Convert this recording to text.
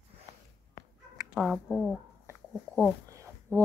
Abo Koko.